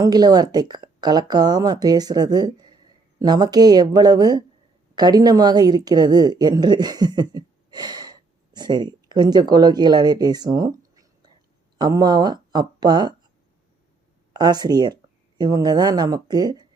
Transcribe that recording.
ஆங்கில வார்த்தை கலக்காமல் பேசுகிறது நமக்கே எவ்வளவு கடினமாக இருக்கிறது என்று. சரி, கொஞ்சம் கொலோக்கியலாகவே பேசுவோம். அம்மா, அப்பா, ஆசிரியர் இவங்க தான் நமக்கு.